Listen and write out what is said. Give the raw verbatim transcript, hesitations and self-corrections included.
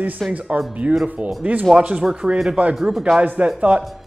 These things are beautiful. These watches were created by a group of guys that thought,